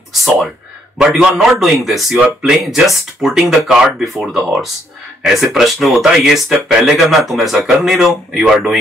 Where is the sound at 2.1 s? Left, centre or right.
Centre.